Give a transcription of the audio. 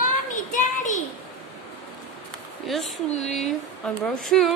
Mommy, Daddy. Yes, sweetie. I'm right here.